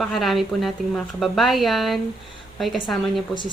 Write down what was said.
Napakarami po nating mga kababayan. Okay, kasama niya po si